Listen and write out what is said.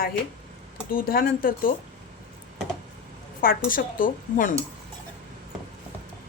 आहे, दुधानंतर तो फाटू शकतो म्हणून.